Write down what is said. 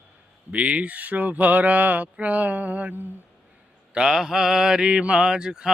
বিশ্বভরা প্রাণ, তাহারি মাঝখানে।